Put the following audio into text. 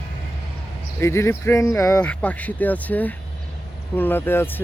এই relief train পাকশিতে আছে, খুলনাতে আছে।